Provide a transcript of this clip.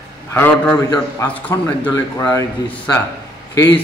ভাৰতৰ ভিতৰত পাঁচখন ৰাজ্যলৈ কৰাৰ যি ইচ্ছা, সেই।